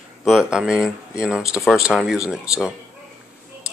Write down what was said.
But I mean, you know, it's the first time using it, so.